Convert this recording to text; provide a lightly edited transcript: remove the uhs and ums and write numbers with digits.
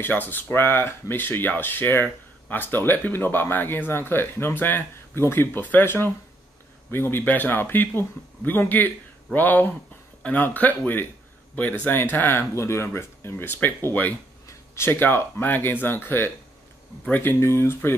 Make sure y'all subscribe. Make sure y'all share my stuff. Let people know about Mindgames Uncut. You know what I'm saying? We're going to keep it professional. We ain't going to be bashing our people. We're going to get raw and uncut with it. But at the same time, we're going to do it in a respectful way. Check out Mind Games Uncut. Breaking news pretty